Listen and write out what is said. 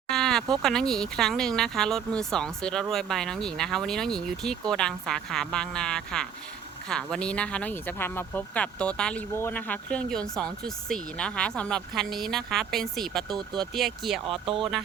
ค่ะพบกับน้องหญิงอีกครั้งหนึ่งนะคะรถมือ 2 ซื้อแล้วรวย by น้องหญิงนะคะ วันนี้น้องหญิงอยู่ที่โกดังสาขาบางนาค่ะ ค่ะ วันนี้นะคะน้องหญิงจะพามาพบกับโตโยต้ารีโวนะคะ เครื่องยนต์ 2.4 นะคะสำหรับคันนี้นะคะเป็น 4 ประตูตัวเตี้ยเกียร์ออโต้นะคะ